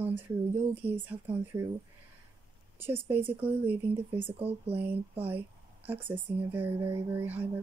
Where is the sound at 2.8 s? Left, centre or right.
Centre.